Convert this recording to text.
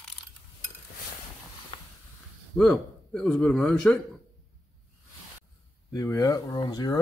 Well, that was a bit of an overshoot. There we are, we're on zero.